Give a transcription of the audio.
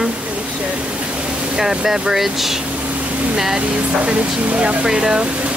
Got a beverage. Maddie's fettuccine Alfredo.